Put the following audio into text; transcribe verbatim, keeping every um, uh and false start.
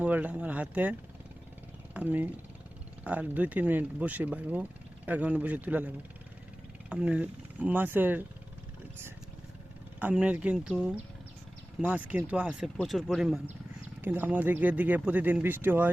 মোবাইলটা আমার হাতে, আমি আর দুই তিন মিনিট বসে বাইব, এখন বসে তুলে নেব। আপনার মাছের আপনার কিন্তু মাছ কিন্তু আছে প্রচুর পরিমাণ, কিন্তু আমাদের এদিকে প্রতিদিন বৃষ্টি হয়।